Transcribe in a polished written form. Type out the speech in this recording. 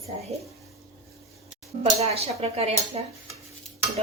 आहे. बघा, अशा प्रकारे आपला.